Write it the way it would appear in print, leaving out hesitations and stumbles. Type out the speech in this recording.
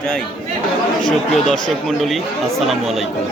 সুপ্রিয় দর্শক মণ্ডলী, আসসালামু আলাইকুম।